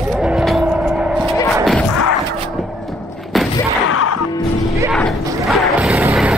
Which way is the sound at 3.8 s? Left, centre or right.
Left.